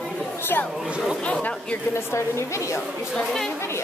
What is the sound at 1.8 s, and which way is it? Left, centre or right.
A woman's voice, left.